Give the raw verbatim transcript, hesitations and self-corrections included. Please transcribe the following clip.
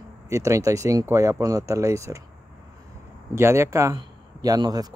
Y treinta y cinco allá por donde está el laser. Ya de acá ya no se escucha.